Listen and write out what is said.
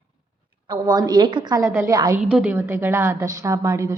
ಒಂದು ಏಕಕಾಲದಲ್ಲಿ 5 ದೇವತೆಗಳ ದರ್ಶನ ಮಾಡಿದಷ್ಟು.